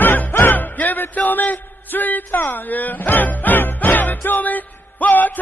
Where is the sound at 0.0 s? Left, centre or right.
Left.